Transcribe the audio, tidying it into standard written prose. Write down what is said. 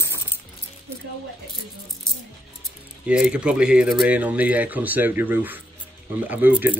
Look how wet it is outside. Yeah, you can probably hear the rain on the conservatory roof. I moved it.